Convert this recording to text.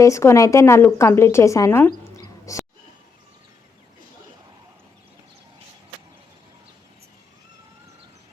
వేసుకొని అయితే నా లుక్ కంప్లీట్ చేశాను.